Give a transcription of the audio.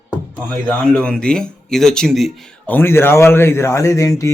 ఇది ఆన్లో ఉంది, ఇది వచ్చింది. అవును, ఇది రావాలిగా, ఇది రాలేదేంటి?